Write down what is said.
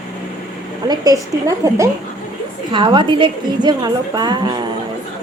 অনেক টেস্টি না খেতে? খাওয়া দিলে কি যে ভালো পায়।